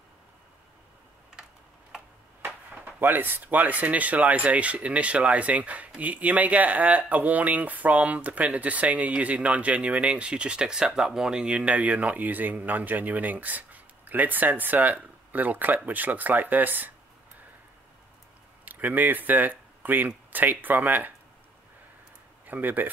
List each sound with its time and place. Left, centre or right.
2.4 s speech: right
18.7 s speech: right
22.5 s speech: right